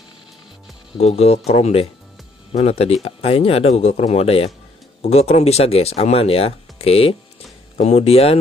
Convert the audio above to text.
Google Chrome deh. Mana tadi? Kayaknya ada Google Chrome, ada ya. Google Chrome bisa guys, aman ya. Oke. Kemudian